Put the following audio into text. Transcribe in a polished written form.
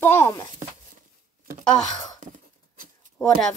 Bomb. Ugh. Whatever.